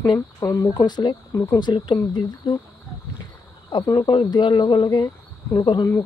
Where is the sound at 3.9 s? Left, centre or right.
Left.